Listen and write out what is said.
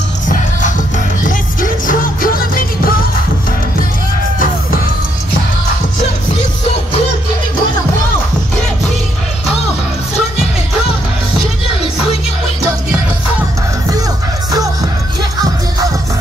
Let's get drunk, call a mini bar. Just feel so good, give me what I want. Yeah, keep on turning it up. Chandelier swinging, we don't give a fuck. Feel so, yeah, I'm deluxe.